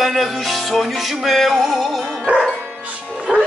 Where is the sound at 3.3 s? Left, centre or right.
Centre.